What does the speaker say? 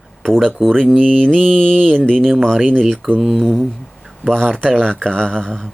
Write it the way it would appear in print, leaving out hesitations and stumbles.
പൂടക്കുറിഞ്ഞി നീ എന്തിനു മാറി നിൽക്കുന്നു? വാർത്തകളാക്കാം.